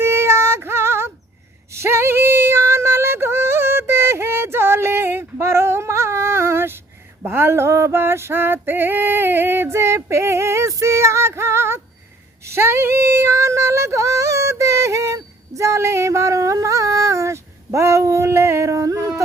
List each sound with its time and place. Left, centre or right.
0.0 s female singing: right